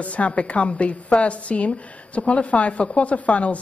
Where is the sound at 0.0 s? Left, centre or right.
Left.